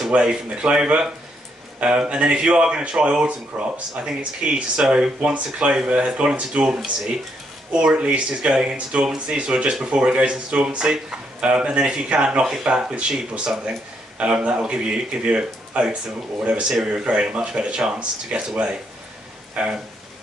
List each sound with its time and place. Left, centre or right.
0.1 s speech: centre